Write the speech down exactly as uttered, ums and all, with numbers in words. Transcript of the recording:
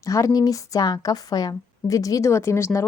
гарні місця, кафе, відвідувати міжнародні.